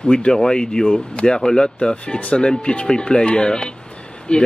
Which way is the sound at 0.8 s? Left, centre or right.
Left.